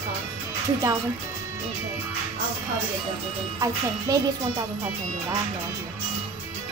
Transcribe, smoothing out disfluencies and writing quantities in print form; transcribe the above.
Cost? 2,000. Okay. I'll probably get double then. I think. Maybe it's 1,500. I have no idea.